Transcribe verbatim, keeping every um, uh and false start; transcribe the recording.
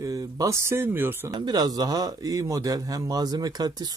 E, bas sevmiyorsan biraz daha iyi model, hem malzeme kalitesi.